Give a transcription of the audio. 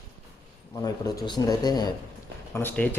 మనం ఇప్పుడు చూసింది అయితే మనం స్టే.